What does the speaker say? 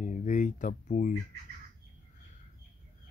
Vei tapui.